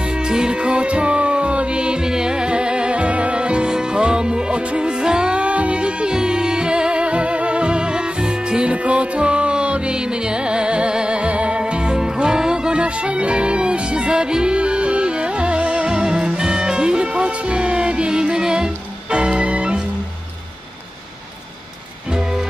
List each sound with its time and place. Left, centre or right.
0.3 s music: right
0.6 s music: right
2.0 s music: right
5.4 s music: right
6.1 s music: right
8.8 s music: right
11.1 s music: right
12.0 s music: right
12.8 s music: right
15.6 s music: right
15.9 s music: right